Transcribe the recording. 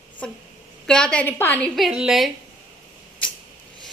सगळं त्याने पाणी पेरलंय.